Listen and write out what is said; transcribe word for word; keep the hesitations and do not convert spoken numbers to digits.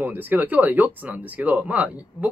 うんですけど、今日はよっつなんですけど、まあ、僕